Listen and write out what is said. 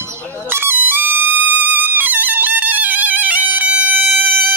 (no speech)